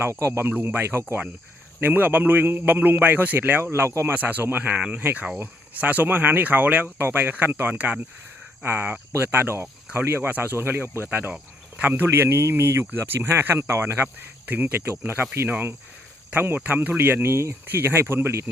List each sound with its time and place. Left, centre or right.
0.1 s a man's voice: right
4.1 s a man's voice: right